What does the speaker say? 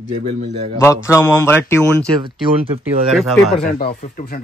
JBL मिल जाएगा। Work from home वाला tune 50 वगैरह सब 50% ऑफ, 50%।